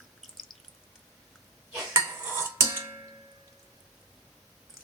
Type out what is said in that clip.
(no speech)